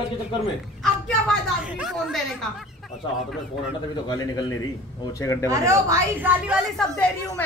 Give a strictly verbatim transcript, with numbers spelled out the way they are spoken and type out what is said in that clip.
के चक्कर में। अब क्या फायदा आपकी फोन देने का? अच्छा हाथ में फोन है ना तभी तो गाली निकल नहीं रही। वो छह घंटे। अरे ओ भाई गाली वाली सब दे रही हूँ मैं।